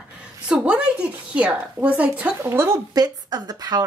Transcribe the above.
So what I did here was I took little bits of the powder.